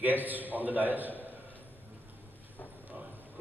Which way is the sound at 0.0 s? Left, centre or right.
Right.